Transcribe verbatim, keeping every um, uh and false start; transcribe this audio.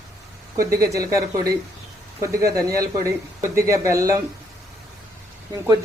కొద్దిగా జీలకర్ర పొడి, కొద్దిగా ధనియాల పొడి, కొద్దిగా బెల్లం, ఇంకొద్ది.